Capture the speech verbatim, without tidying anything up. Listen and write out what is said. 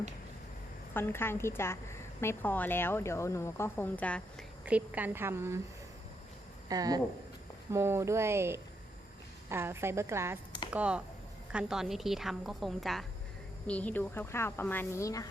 ค่อนข้างที่จะไม่พอแล้ว เดี๋ยวหนูก็คงจะคลิปการทำเอ่อ โม โมด้วยไฟเบอร์กลาสก็ขั้นตอนวิธีทำก็คงจะมีให้ดูคร่าวๆประมาณนี้นะคะ